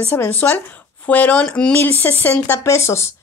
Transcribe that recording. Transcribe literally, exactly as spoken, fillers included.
Mensual fueron mil sesenta pesos.